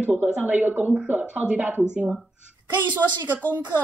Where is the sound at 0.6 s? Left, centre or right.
Right.